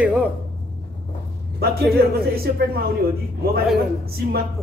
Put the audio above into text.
हो। बा केटीहरूको चाहिँ सेपरेटमा आउने हो कि मोबाइलमा, सिममा?